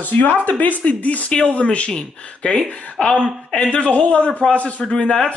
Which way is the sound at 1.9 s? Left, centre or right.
Centre.